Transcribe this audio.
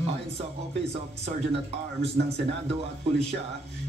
Ayon sa Office of Sergeant at Arms ng Senado at pulisya,